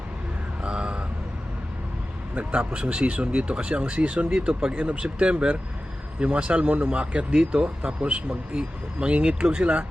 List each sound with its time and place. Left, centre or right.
0.6 s a sound: centre
2.3 s speech: right
2.6 s speech: centre